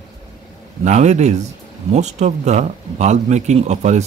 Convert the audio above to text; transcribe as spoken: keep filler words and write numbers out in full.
Nowadays, most of the valve making operations.